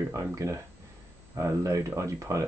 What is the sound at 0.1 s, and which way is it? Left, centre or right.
Speech, right.